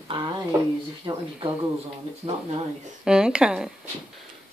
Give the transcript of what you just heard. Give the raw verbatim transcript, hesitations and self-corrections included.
Eyes, if you don't have your goggles on, it's not nice. Okay.